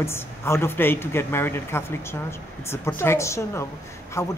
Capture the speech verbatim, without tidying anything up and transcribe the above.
It's out of date to get married in a Catholic church. It's a protection of how would